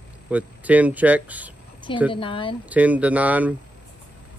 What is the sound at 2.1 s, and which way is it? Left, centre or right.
Speech, centre.